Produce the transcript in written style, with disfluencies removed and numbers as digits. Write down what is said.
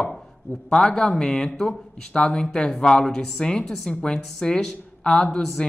O pagamento está no intervalo de 156 a